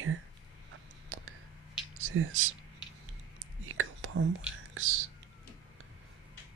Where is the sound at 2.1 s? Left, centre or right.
Right.